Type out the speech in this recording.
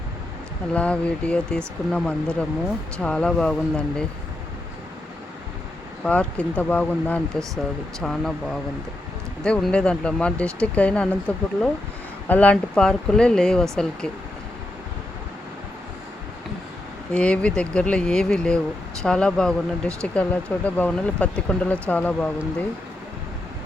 అలా వీడియో తీసుకున్నాం అందరము. చాలా బాగుందండి పార్క్, ఇంత బాగుందా అనిపిస్తుంది. చాలా బాగుంది. అదే ఉండే దాంట్లో మా డిస్టిక్ అయిన అనంతపూర్లో అలాంటి పార్కులే లేవు అసలుకి. ఏవి దగ్గరలో ఏవి లేవు. చాలా బాగున్నాయి డిస్టిక్ అలా చోట బాగున్నాయి. పత్తికొండలో చాలా బాగుంది.